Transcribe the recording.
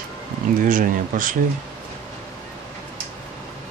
Движения пошли.